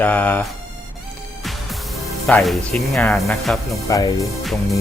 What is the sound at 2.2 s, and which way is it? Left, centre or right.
Speech, centre.